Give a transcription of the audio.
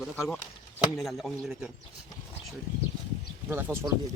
Kargo 10 güne geldi. 10 gündür bekliyorum. Şöyle. Buralar fosforlu diye.